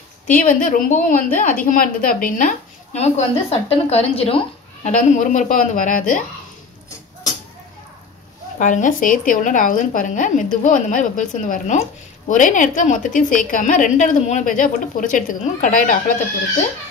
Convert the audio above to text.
தீ வந்து ரொம்பவும் வந்து அதிகமாக இருந்தது அப்படின்னா நமக்கு வந்து சட்டுன்னு கரிஞ்சிரும், நல்லா வந்து மொறுமொறுப்பாக வந்து வராது. பாருங்கள், சேர்த்து எவ்வளோ நேரம் ஆகுதுன்னு பாருங்கள். மெதுவாக அந்த மாதிரி பபிள்ஸ் வந்து வரணும். ஒரே நேரத்தில் மொத்தத்தையும் சேர்க்காம 2 அல்லது 3 பேஜாக போட்டு பொரிச்சு எடுத்துக்கோங்க, கடாயோட அகலத்தை பொறுத்து.